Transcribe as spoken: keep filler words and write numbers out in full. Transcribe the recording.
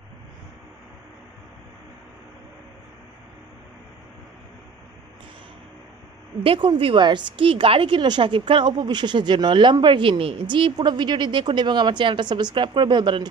দেখুন ভিউয়ার্স, কি গাড়ি কিনলো শাকিব খান অপু বিশ্বাসের জন্য, ল্যাম্বরগিনি। জি, পুরো ভিডিওটি দেখুন এবং আমার চ্যানেলটা সাবস্ক্রাইব করে বেল বাটনটি।